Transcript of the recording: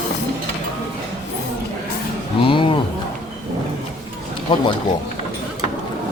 파도 맛있고.